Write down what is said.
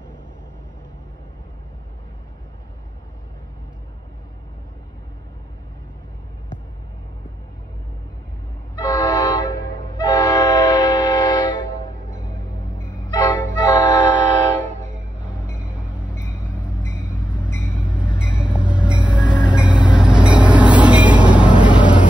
(no speech)